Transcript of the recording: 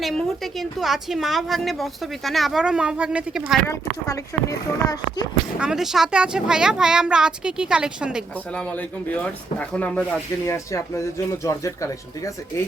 এই মুহূর্তে কিন্তু আছি মা ভাগ্নে বস্ত্রবিতানে। আবারও মা ভাগ্নে থেকে ভাইরাল কিছু কালেকশন নিয়ে চলে আসছি। আমাদের সাথে আছে ভাইয়া। ভাইয়া, আমরা আজকে কি কালেকশন দেখব? আসসালামু আলাইকুম ভিউয়ার্স, এখন আমরা আজকে নিয়ে আসছি আপনাদের জন্য জর্জেট কালেকশন, ঠিক আছে? এই